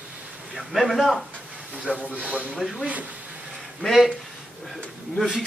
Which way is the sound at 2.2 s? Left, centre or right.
Right.